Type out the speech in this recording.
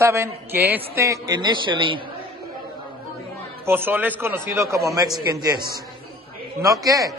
Saben que este initially pozole es conocido como Mexican dish. ¿No qué?